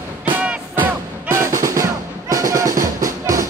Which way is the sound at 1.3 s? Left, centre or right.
Right.